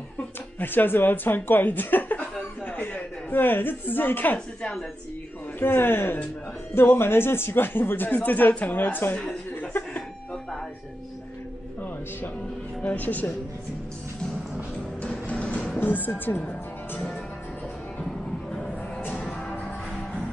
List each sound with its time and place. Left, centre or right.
0.6 s a woman's voice: left
5.6 s speech: left
9.3 s chuckle: left
12.8 s speech: left
15.0 s music: left
15.8 s speech: left
16.4 s music: left
17.9 s music: centre
18.9 s music: left
19.2 s music: centre